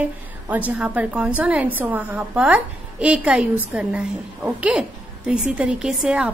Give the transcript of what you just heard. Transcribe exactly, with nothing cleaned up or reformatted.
और जहां पर कॉन्सोनेंट्स हो वहां पर ए का यूज करना है। ओके, तो इसी तरीके से आप।